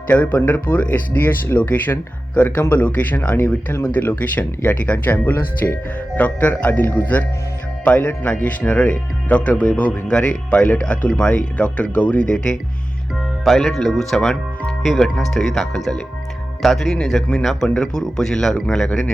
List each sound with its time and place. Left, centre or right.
0.1 s speech: left
13.4 s speech: centre